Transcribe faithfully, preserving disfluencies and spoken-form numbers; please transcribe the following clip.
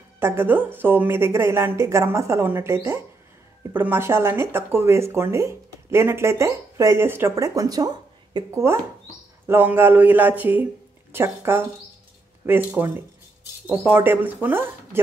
తగ్గదు. సో మీ దగ్గర ఇలాంటి గరం మసాలా ఉన్నట్లయితే ఇప్పుడు మసాలాని తక్కువ వేసుకోండి, లేనట్లయితే ఫ్రై చేసేటప్పుడే కొంచెం ఎక్కువ లవంగాలు, ఇలాచి, చెక్క వేసుకోండి. ఒక పావు టేబుల్ స్పూను.